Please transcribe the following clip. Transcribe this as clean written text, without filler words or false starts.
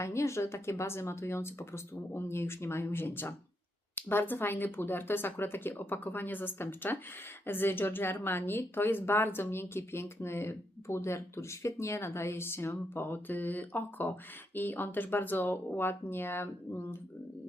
Fajnie, że takie bazy matujące po prostu u mnie już nie mają wzięcia. Bardzo fajny puder, to jest akurat takie opakowanie zastępcze z Giorgio Armani. To jest bardzo miękki, piękny puder, który świetnie nadaje się pod oko i on też bardzo ładnie.